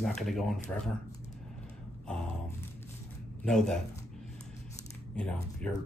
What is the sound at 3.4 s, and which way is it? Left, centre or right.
Speech, centre.